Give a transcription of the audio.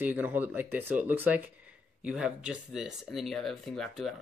So you're going to hold it like this. So it looks like you have just this, and then you have everything wrapped around.